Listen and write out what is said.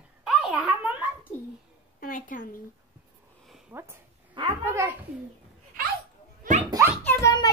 Hey, I have a monkey on my tummy. What? I have a monkey. Hey, my pet is on my